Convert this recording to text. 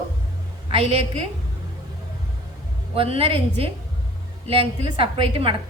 അതിലേക്ക് 1.5 ഇഞ്ച് ലെങ്ത്തിൽ സെപ്പറേറ്റ് മടക്കുക.